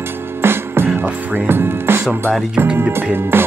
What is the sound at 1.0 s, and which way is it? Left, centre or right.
Music, right.